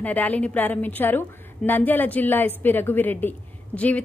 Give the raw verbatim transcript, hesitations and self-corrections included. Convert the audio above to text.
ర్యాలీని ప్రారంభించారు నంద్యాల జిల్లా ఎస్పీ రఘువీర్రెడ్డి. జీవిత.